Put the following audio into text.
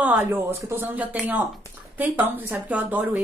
olhos, que eu tô usando já tem, ó, tempão, vocês sabem que eu adoro